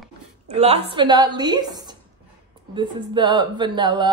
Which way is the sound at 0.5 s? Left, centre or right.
Centre.